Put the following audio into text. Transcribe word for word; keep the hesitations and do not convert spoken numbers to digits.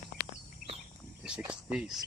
twenty-six days.